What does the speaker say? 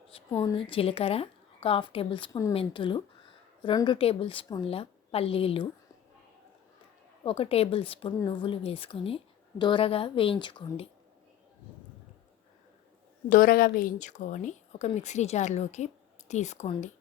Spoon జీలకర్ర, ఒక half table spoon మెంతులు, 2 టేబుల్ స్పూన్ల పల్లీలు, 1 టేబుల్ స్పూన్ నువ్వులు వేసుకొని దోరగా వేయించుకోండి. దోరగా వేయించుకొని ఒక మిక్సీ జార్లోకి తీసుకోండి.